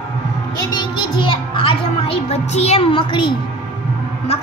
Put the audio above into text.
ये देखिए जी, आज हमारी बच्ची है मकड़ी।